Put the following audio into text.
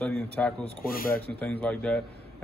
Studying tackles, quarterbacks, and things like that.